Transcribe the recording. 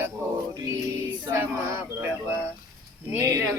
કોટિ સમપ્રભ.